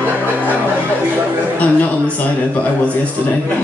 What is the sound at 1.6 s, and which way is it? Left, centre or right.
A man's voice, left.